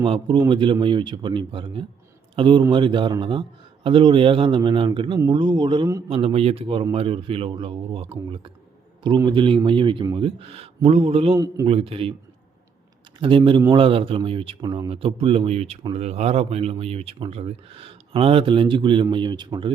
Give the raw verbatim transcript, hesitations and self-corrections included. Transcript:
புருவ மத்தியில் மையம் வச்சு பண்ணி பாருங்கள். அது ஒரு மாதிரி தாரணை தான். அதில் ஒரு ஏகாந்தம் என்னன்னு கேட்டால் முழு உடலும் அந்த மையத்துக்கு வர மாதிரி ஒரு ஃபீலை உள்ள உருவாக்கும் உங்களுக்கு. புருவ மத்தியில் நீங்கள் மையம் வைக்கும்போது முழு உடலும் உங்களுக்கு தெரியும். அதேமாதிரி மூலாதாரத்தில் மையம் வச்சு பண்ணுவாங்க, தொப்புளில் மையம் வச்சு பண்ணுறது, ஹாரா பாயிண்டில் மையம் வச்சு பண்ணுறது, அநாகத்தில் நெஞ்சுக்குழியில் மையம் வச்சு பண்ணுறது.